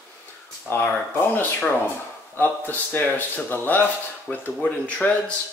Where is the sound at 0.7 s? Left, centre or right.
Left.